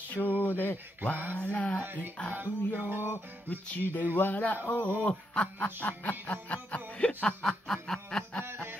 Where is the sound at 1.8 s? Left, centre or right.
Right.